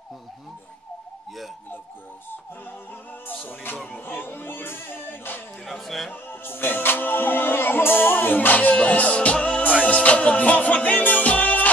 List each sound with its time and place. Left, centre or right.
3.3 s music: left
3.7 s speech: left
4.0 s a sound: left
5.7 s a sound: centre
6.2 s music: left
8.5 s music: left